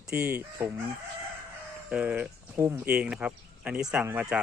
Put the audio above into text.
ที่ผม หุ้มเองนะครับ อันนี้สั่งมาจาก